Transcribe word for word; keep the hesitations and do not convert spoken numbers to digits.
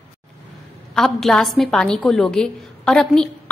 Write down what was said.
आप ग्लास में पानी को लोगे और अपनी।